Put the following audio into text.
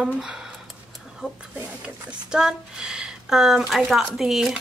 Hopefully I get this done. I got the